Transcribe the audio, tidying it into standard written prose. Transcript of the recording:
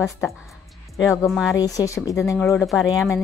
അവസ്ഥ. രോഗം മാറിയ ശേഷം ഇത് നിങ്ങളോട് പറയാമെന്ന്.